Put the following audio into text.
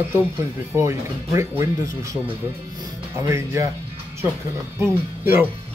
Dumplings before, you can brick windows with some of them. I mean, yeah, chuck them and boom, you know.